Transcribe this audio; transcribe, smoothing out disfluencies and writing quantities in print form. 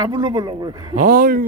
불러보려고요. 아이고.